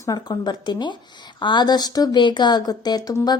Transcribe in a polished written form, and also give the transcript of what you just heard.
ಮಾಡ್ಕೊಂಡು ಬರ್ತೀನಿ. ಆದಷ್ಟು ಬೇಗ ಆಗುತ್ತೆ ತುಂಬ.